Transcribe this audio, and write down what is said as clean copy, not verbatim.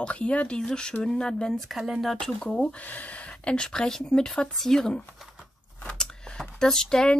Auch hier diese schönen Adventskalender to go entsprechend mit verzieren. Das stellen